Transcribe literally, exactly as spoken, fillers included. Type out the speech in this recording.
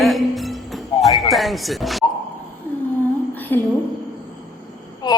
Thanks. Hello.